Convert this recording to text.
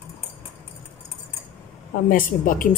अब मैं इसमें बाकी।